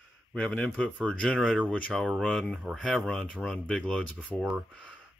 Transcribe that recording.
We have an input for a generator, which I will run or have run to run big loads before.